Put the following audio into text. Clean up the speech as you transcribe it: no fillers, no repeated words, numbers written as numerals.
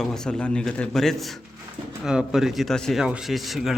प्रवासाला निघत आहे. बरेच परिचित असे अवशेष.